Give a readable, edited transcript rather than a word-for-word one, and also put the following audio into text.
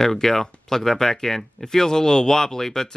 There we go. Plug that back in. It feels a little wobbly, but